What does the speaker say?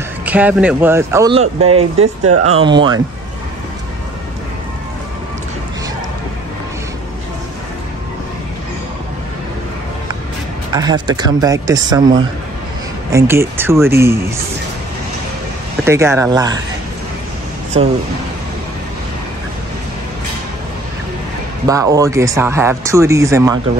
Cabinet was, oh look, babe, this the one. I have to come back this summer and get two of these, but they got a lot. So by August, I'll have two of these in my garage.